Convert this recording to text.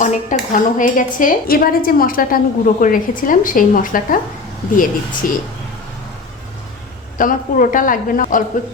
অনেকটা ঘন হয়ে গেছে। এবারে যে মশলাটা আমি গুঁড়ো করে রেখেছিলাম সেই মশলাটা দিয়ে দিচ্ছি। তো আমার পুরোটা লাগবে না, অল্প।